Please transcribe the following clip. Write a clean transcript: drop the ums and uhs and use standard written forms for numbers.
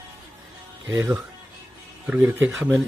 계속 그리고 이렇게 하면.